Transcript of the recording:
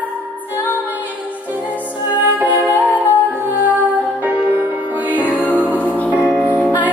Tell me, is this where I give up my love for you? I